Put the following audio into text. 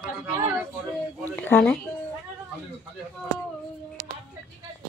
এখানে।